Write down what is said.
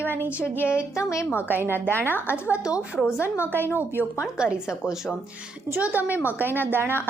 લેવાની જગ્યાએ તમે મકાઈના દાણા અથવા તો ફ્રોઝન મકાઈનો ઉપયોગ પણ કરી શકો છો. જો તમે મકાઈના દાણા